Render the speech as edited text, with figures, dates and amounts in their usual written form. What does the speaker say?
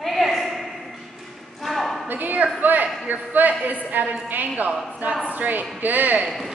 Angus. Look at your foot. Your foot is at an angle. It's not straight. Good.